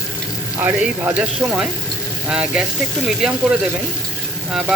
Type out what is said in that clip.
আর এই ভাজার সময় গ্যাসটা একটু মিডিয়াম করে দেবেন বা।